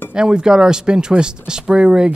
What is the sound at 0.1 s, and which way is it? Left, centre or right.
Speech, centre.